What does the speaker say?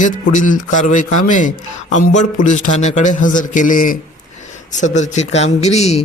घेत पुढील कारवाई कामे अंबड पोलीस ठाण्याकडे हजर केले. सदरची कामगिरी.